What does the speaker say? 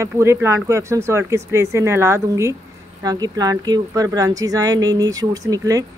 मैं पूरे प्लांट को एप्सम सॉल्ट के स्प्रे से नहला दूंगी ताकि प्लांट के ऊपर ब्रांचेज आए, नई नई शूट्स निकले।